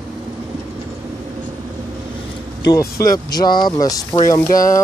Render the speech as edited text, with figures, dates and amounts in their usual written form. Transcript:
Do a flip job. Let's spray them down.